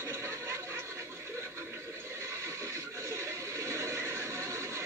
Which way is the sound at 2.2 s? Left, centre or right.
Right.